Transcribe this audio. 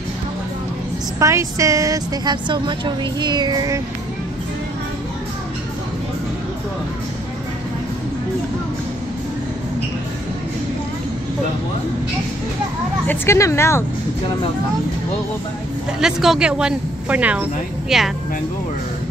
Spices. They have so much over here. That one? It's gonna melt. It's gonna melt. We'll buy. Let's go get one for now. Tonight? Yeah. Mango or?